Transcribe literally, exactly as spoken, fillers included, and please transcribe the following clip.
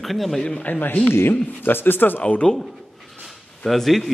Wir können ja mal eben einmal hingehen. Das ist das Auto. Da seht ihr.